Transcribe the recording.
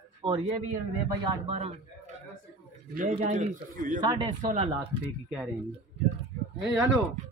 और ये भी औरंगजेब भाई 8-12 ले जाएंगी, 16.5 लाख रुपए की कह रहे हैं। हेलो।